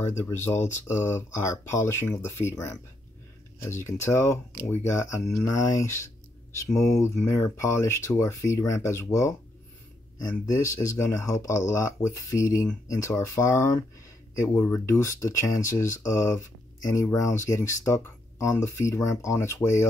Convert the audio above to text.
Are the results of our polishing of the feed ramp. As you can tell, we got a nice smooth mirror polish to our feed ramp as well. And this is going to help a lot with feeding into our firearm. It will reduce the chances of any rounds getting stuck on the feed ramp on its way up.